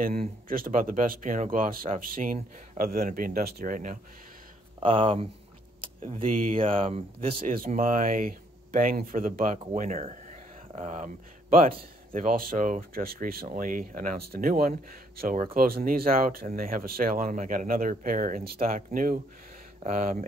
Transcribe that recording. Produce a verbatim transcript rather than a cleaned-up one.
In just about the best PianoGloss I've seen, other than it being dusty right now. Um, the um, this is my bang for the buck winner. Um, but they've also just recently announced a new one, so we're closing these out, and they have a sale on them. I got another pair in stock new. Um,